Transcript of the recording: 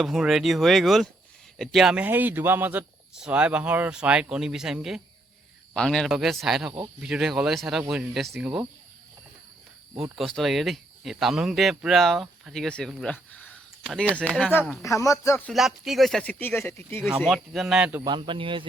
ভোৰ ready হৈয়ে গ'ল। এতিয়া আমি সেই ডুবাৰ মাজত চৰাই বাঁহৰ চৰাই কণী বিচাৰিমগৈ। পাংনে আপোনালোকে চাই থাকক ভিডিঅ'টো, শেষলৈকে চাই থাকক, বহুত ইণ্টাৰেষ্টিং হ'ব। বহুত কষ্ট লাগিলে দেই, এই টানোতে পূৰা ফাটি গৈছে, পূৰা ফাটি গৈছে। ঘামত চাওক, চোলা তিতি গৈছে, চিটি গৈছে, তিতি গৈছে। ঘামত তিতা নাই তো, বানপানী হৈ আছে।